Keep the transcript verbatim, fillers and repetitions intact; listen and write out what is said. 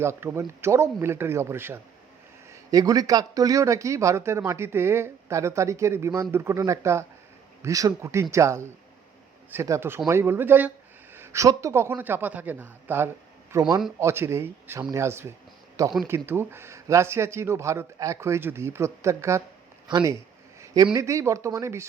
আক্রমণ, চরম military operation. এগুলি কাকতালীয় নাকি ভারতের মাটিতে তেরো তারিখের বিমান দুর্ঘটনা একটা ভীষণ কঠিন চাল, সেটা তো সময়ই বলবে। যাই হোক, সত্য কখনো চাপা থাকে না, তার প্রমাণ অচিরেই সামনে আসবে। তখন কিন্তু রাশিয়া, চীন ও ভারত এক হয়ে যদি প্রত্যাঘাত হানে, এমনিতেই বর্তমানে বিশ্ব।